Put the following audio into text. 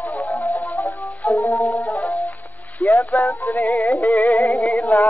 يا بدري.